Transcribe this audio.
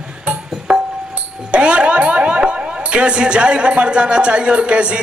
और कैसी जाई को मर जाना चाहिए और कैसी।